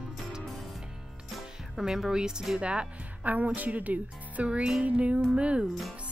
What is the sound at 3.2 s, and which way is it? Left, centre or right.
Speech, right.